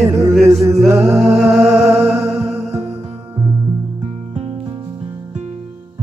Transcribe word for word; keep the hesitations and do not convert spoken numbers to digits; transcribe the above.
Endless love.